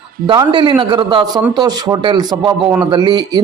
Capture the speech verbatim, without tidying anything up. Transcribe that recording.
ದಾಂಡೇಲಿ ನಗರದ ಸಂತೋಷ್ ಹೋಟೆಲ್ ಸಭಾಭವನದಲ್ಲಿ.